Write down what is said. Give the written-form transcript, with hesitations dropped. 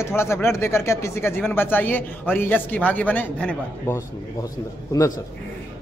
थोड़ा सा ब्लड दे करके आप किसी का जीवन बचाइए और ये यश की भागी बने। धन्यवाद। बहुत सुंदर, बहुत सुंदर। कुंदन सर।